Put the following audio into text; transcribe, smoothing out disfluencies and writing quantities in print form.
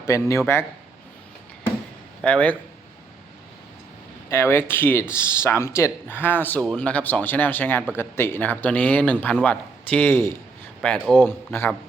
เป็น New Back LX LX-3750 นะครับ2 Channel ใช้งานปกตินะครับ ตัวนี้ 1,000 วัตต์ที่ 8 โอห์มนะครับ